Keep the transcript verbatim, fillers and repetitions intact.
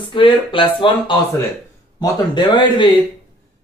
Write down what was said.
Square plus one అవసరం లేదు. మొత్తం డివైడ్ విత్.